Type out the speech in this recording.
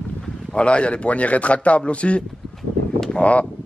Voilà, il y a les poignées rétractables aussi. Voilà.